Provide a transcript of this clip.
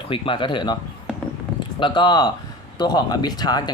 Quick มาก็เถอะเนาะ แล้วก็ตัวของ Abyss Shark.